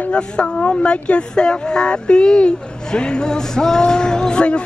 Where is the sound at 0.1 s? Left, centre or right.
Centre.